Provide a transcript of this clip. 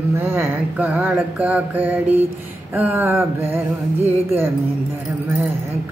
में कालका खड़ी आ भैरों जी के मिंदर में।